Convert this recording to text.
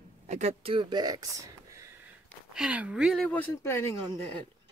I got two bags. And I really wasn't planning on that.